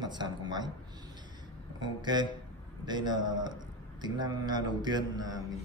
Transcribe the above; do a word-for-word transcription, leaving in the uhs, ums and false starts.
Mặt sàn của máy. Ok, đây là tính năng đầu tiên là mình.